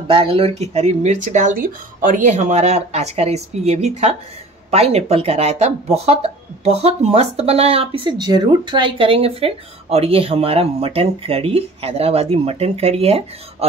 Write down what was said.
बैंगलोर की हरी मिर्च डाल दी। और ये हमारा आज का रेसिपी ये भी था पाइनएप्पल का रायता, बहुत बहुत मस्त बना है, आप इसे जरूर ट्राई करेंगे फ्रेंड। और ये हमारा mutton curry, Hyderabadi mutton curry है। और